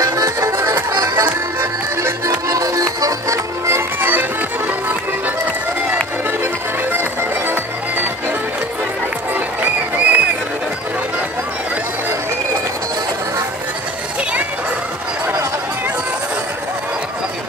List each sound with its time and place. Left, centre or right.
0.0 s music: right
2.4 s music: right
3.7 s music: right
6.4 s music: right
9.3 s music: right